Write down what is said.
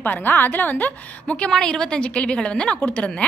பாருங்கள். அதில் வந்து முக்கியமான 25 கேள்விகளை வந்து நான் கொடுத்துருந்தேன்.